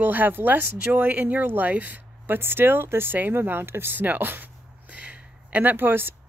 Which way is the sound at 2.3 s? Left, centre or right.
Right.